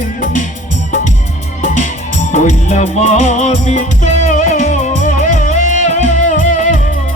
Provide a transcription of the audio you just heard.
হইলাম আমি তো।